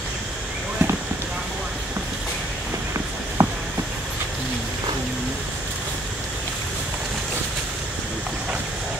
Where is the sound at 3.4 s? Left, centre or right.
Right.